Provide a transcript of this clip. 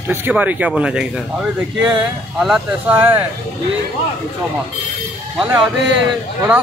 तो इसके बारे में क्या बोलना चाहेंगे सर? अभी देखिए हालात ऐसा है कि पूछो मत, मतलब अभी थोड़ा।